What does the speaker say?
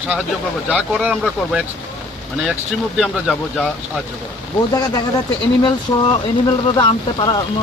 সাহায্য করবো, যা করার আমরা করবো, মানে এক্সট্রিম অব্দি আমরা যাব, যা সাহায্য করার। বহু জায়গায় দেখা যাচ্ছে অ্যানিমেল সহ অ্যানিমেল আনতে পারা।